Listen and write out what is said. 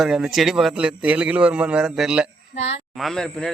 அந்த செடி பக்கத்தில் 7 கிலோ வருமானு வேற தெரியல. மாமியார் பின்னாடி.